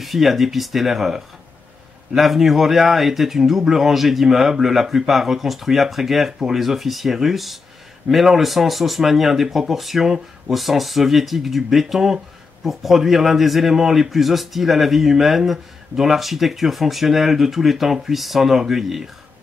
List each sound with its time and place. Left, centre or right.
0.0 s speech: centre